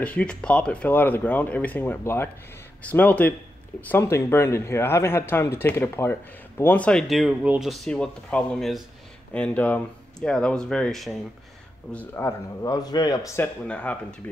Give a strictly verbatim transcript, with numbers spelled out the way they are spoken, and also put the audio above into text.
A huge pop, it fell out of the ground, everything went black. I smelt it, something burned in here. I haven't had time to take it apart, but once I do, we'll just see what the problem is. And um, yeah, that was very shame. It was, I don't know, I was very upset when that happened, to be.